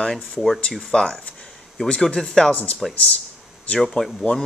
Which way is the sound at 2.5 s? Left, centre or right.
Left.